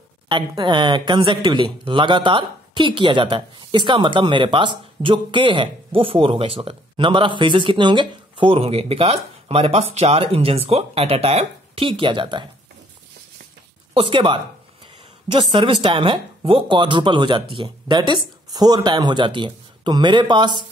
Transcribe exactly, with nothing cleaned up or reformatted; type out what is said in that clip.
Consecutively लगातार ठीक किया जाता है। इसका मतलब मेरे पास जो के है वो फोर होगा। इस वक्त number of phases कितने होंगे? फोर होंगे, because हमारे पास चार इंजन को at a time ठीक किया जाता है। उसके बाद जो सर्विस टाइम है वो क्वाड्रुपल हो जाती है, that is four time हो जाती है। तो मेरे पास।